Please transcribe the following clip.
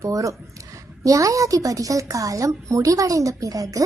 போகிறோம். நியாயாதிபதிகள் காலம் முடிவடைந்த பிறகு.